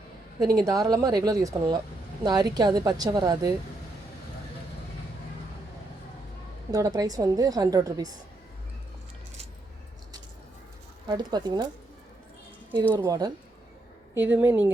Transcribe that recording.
இதை நீங்கள் தாராளமாக ரெகுலர் யூஸ் பண்ணலாம். இந்த அரிக்காது, பச்சை வராது. இதோட ப்ரைஸ் வந்து 100 ருபீஸ். அடுத்து பார்த்தீங்கன்னா இது ஒரு மாடல். இதுவுமே நீங்கள்